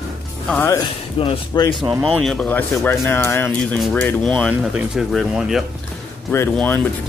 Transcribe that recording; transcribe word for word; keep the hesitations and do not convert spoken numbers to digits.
All right, gonna spray some ammonia, but like I said, right now I am using red one. I think it says red one, yep. Red one, but you